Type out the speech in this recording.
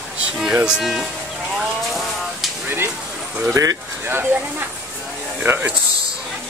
She has Ready? Ready? Yeah. Yeah, it's.